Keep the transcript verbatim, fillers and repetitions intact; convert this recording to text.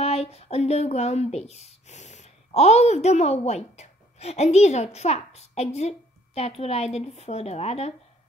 Underground base. All of them are white. And these are traps. Exit. That's what I did for the ladder.